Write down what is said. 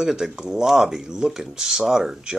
Look at the globby looking solder.